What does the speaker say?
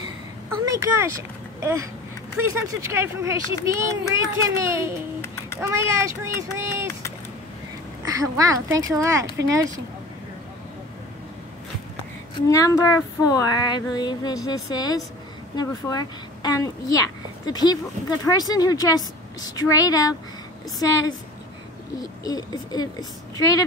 Oh my gosh, please unsubscribe from her. She's being rude to me. Oh my gosh, please, please. Wow, thanks a lot for noticing. Number 4, I believe this is. Number 4. Yeah, the person who just straight up says, straight up.